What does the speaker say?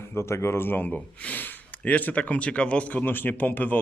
Do tego rozrządu. Jeszcze taką ciekawostkę odnośnie pompy wody.